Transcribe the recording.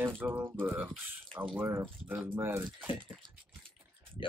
Of them, but I wear them. Doesn't matter. Yeah.